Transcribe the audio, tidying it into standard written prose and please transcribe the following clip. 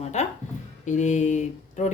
అనమాట. ఇది రోటి.